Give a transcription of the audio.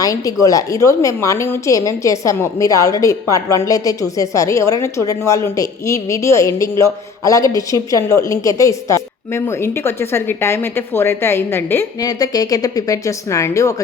మా ఇంటి గోల. ఈరోజు మేము మార్నింగ్ నుంచి ఏమేమి చేసామో మీరు ఆల్రెడీ పార్ట్ 1లో అయితే చూసేశారు. ఎవరైనా చూడని వాళ్ళు ఉంటే ఈ వీడియో ఎండింగ్లో అలాగే డిస్క్రిప్షన్లో లింక్ అయితే ఇస్తాను. మేము ఇంటికి వచ్చేసరికి టైం అయితే 4 అయితే అయిందండి. నేనైతే కేక్ అయితే ప్రిపేర్ చేస్తున్నాను అండి. ఒక